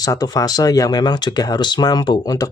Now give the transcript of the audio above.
Satu fase yang memang juga harus mampu untuk